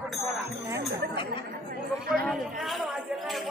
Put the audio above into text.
உங்க பொண்ணு.